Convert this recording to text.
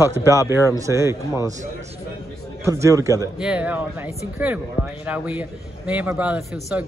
Talk to Bob Arum and say, hey, come on, let's put a deal together. Yeah, oh mate, it's incredible, right? You know, me and my brother feel so